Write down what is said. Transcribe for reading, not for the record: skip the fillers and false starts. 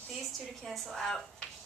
These two to cancel out.